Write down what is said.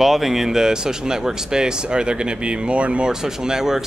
Evolving in the social network space, are there going to be more and more social networks?